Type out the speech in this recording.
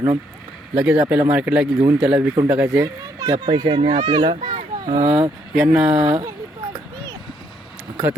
लगेच आपल्याला मार्केटला घेऊन त्याला विकून टाकायचे. त्या पैशाने आपल्याला यांना खत.